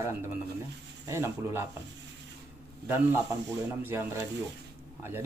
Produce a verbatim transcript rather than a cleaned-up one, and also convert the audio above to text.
Teman-teman ya. Eh enam puluh delapan dan delapan puluh enam siaran radio. Nah, jadi